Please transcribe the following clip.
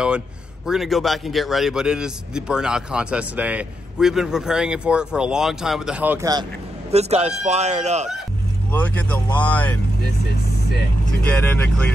And we're gonna go back and get ready, but it is the burnout contest today. We've been preparing for it for a long time with the Hellcat. This guy's fired up. Look at the line. This is sick. To get into Clean.